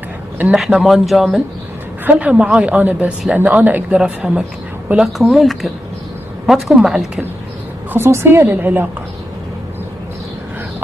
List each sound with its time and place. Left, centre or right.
0.6 s speech: centre
2.0 s a woman's voice: right
4.0 s speech: centre
5.0 s speech: centre
7.9 s a woman's voice: right